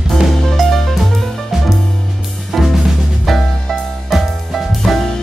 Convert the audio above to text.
(no speech)